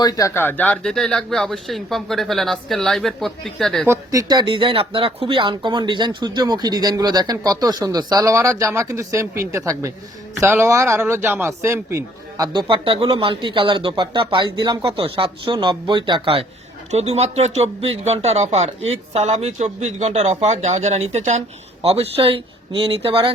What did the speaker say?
টাকা। যার যেটাই লাগবে অবশ্যই ইনফর্ম করে ফেলেন। আজকের লাইভের প্রত্যেকটা ডিজাইন আপনারা খুবই আনকমন ডিজাইন, সূর্যমুখী ডিজাইনগুলো দেখেন কত সুন্দর। সালোয়ার আর জামা কিন্তু সেম প্রিন্টে থাকবে, সালোয়ার আর হলো জামা সেম প্রিন্ট। আর দোপাট্টাগুলো multi colour dupatta. Price দিলাম কত? 790 টাকায়। শুধুমাত্র 24 ঘন্টার অফার, ঈদ সালামি 24 ঘন্টার অফার। যারা যারা নিতে চান অবশ্যই নিয়ে নিতে পারেন।